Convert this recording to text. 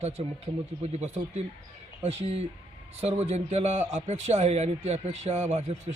मुख्यमंत्रीपदी बसवतील अशी सर्व जनतेला अपेक्षा आहे आणि ती अपेक्षा भाजपचे.